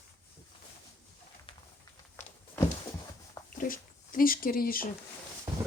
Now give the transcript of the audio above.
Трішки ріже.